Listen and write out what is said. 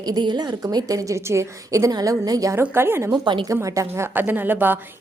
இது எல்லாருக்குமே தெரிஞ்சிருச்சு. இதனால உன்னை யாரும் கல்யாணமும் பண்ணிக்க மாட்டாங்க. அதனால வா.